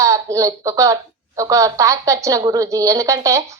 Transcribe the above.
ఒక ఒక టాక్ వచ్చిన గురూజీ. ఎందుకంటే.